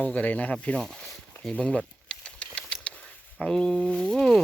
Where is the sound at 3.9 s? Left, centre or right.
Left.